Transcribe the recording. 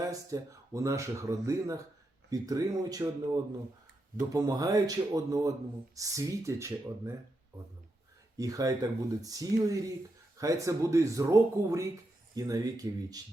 Щастя у наших родинах, підтримуючи одне одного, допомагаючи одне одному, світячи одне одному. І хай так буде цілий рік, хай це буде з року в рік і на віки вічні.